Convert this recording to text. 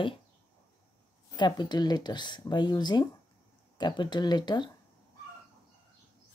Capital letters, by using capital letter.